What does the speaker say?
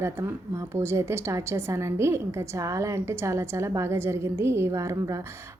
వ్రతం మా పూజ అయితే స్టార్ట్ చేశానండి. ఇంకా చాలా అంటే చాలా చాలా బాగా జరిగింది ఈ వారం.